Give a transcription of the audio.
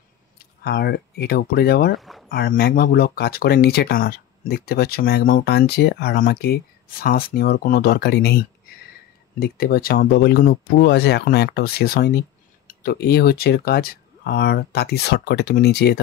আর এটা উপরে যাওয়ার, আর ম্যাগমা ব্লক কাজ করে নিচে টানার। দেখতে পাচ্ছ ম্যাগমাও টানছে, আর আমাকে শ্বাস নেওয়ার কোনো দরকারই নেই। দেখতে পাচ্ছ আমার বাবলগুলো পুরো আছে, এখনও একটাও শেষ হয়নি। তো এই হচ্ছে এর কাজ। আর তাঁতি শর্টকাটে তুমি নিচে যেতে।